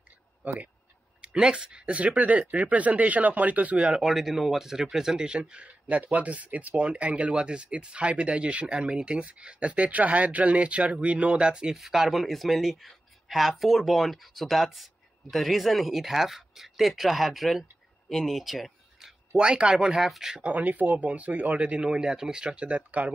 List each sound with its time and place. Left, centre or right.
1.2 s speech: centre
4.0 s speech: centre
19.3 s speech: centre
20.4 s speech: right